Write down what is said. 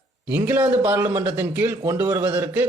இங்கிலாந்து பாராளுமன்றத்தின் கீழ் கொண்டு வருவதற்கு